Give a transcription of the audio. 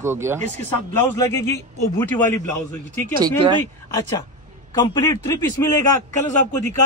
हो गया। इसके साथ ब्लाउज लगेगी, वो बूटी वाली ब्लाउज होगी, ठीक है भाई। अच्छा, कंप्लीट 3 पीस मिलेगा। कलर्स आपको दिखा।